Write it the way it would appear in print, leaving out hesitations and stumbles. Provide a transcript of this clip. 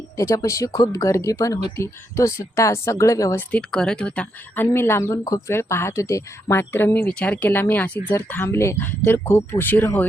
त्याच्यापाशी खूप गर्दी पण होती. तो स्वतः सगळं व्यवस्थित करत होता आणि मी लांबून खूप वेळ पाहत होते. मात्र मी विचार केला, मी अशी जर थांबले तर खूप उशीर होईल.